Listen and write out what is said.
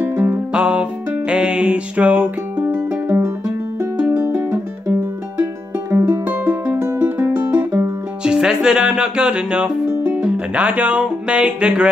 Of a stroke. She says that I'm not good enough and I don't make the grade.